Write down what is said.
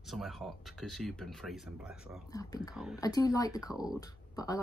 Somewhere hot, because you've been freezing, bless her. I've been cold. I do like the cold, but I